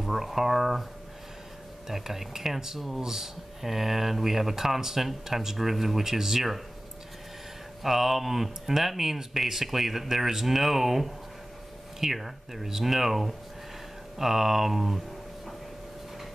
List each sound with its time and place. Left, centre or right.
0.0 s speech: centre
1.9 s speech: centre
7.8 s speech: centre